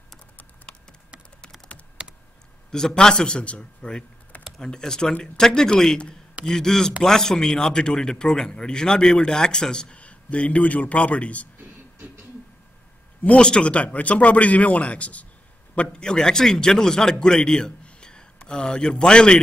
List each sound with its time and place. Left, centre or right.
2.0 s computer keyboard: centre
2.7 s a man's voice: centre
9.9 s speech: left
13.2 s speech: left
15.9 s a man's voice: centre